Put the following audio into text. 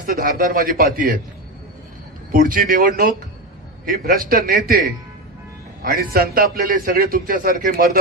धारदार माझी पाती आहेत. पुढची निवडणूक ही भ्रष्ट नेते आणि संतापलेले सगळे तुमच्यासारखे मर्द.